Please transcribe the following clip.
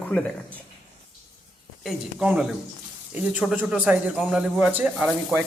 খুলে দেখাচ্ছি। এই যে কমলা লেবু, এই যে ছোট ছোট সাইজের কমলা লেবু আছে, আর আমি কয়েক